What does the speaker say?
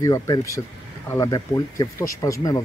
Απέρριψε, αλλά με πολύ, και αυτό σπασμένο.